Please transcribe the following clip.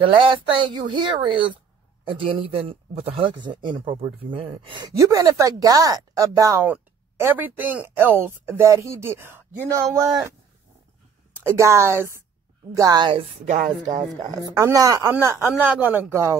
The last thing you hear is, and then even with the hug is inappropriate if you're married. You been and forgot about everything else that he did. You know what? Guys. I'm not gonna go.